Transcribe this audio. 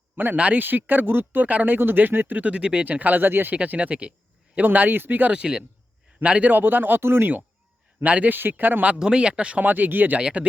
মানে নারী শিক্ষার গুরুত্বর কারণেই কিন্তু দেশ নেতৃত্ব দিতে পেরেছেন খালেদা জিয়া, শেখ হাসিনা থেকে, এবং নারী স্পিকারও ছিলেন। নারীদের অবদান অতুলনীয়। নারীদের শিক্ষার মাধ্যমেই একটা সমাজ এগিয়ে যায়, একটা।